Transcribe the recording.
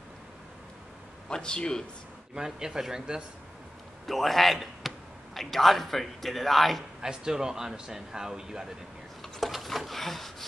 What shoes? You mind if I drink this? Go ahead. I got it for you, didn't I? I still don't understand how you got it in here.